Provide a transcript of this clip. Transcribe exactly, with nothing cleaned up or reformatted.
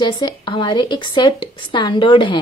जैसे हमारे एक सेट स्टैंडर्ड हैं।